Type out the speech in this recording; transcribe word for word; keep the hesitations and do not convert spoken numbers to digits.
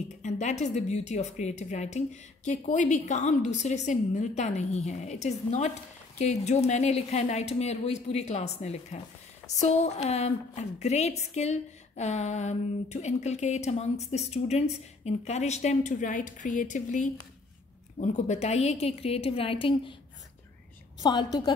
And that is the beauty of creative writing कि कोई भी काम दूसरे से मिलता नहीं है। It is not कि जो मैंने लिखा है नाइटमेयर, वही पूरी क्लास ने लिखा है। So a great skill to inculcate amongst the students, encourage them to write creatively. उनको बताइए कि क्रिएटिव राइटिंग फालतू का।